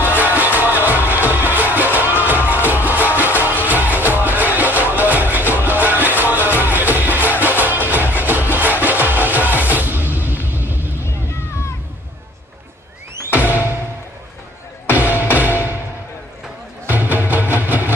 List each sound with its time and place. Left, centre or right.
0.1 s music: right
11.1 s boat: left
13.3 s music: right
15.0 s music: right
16.8 s music: right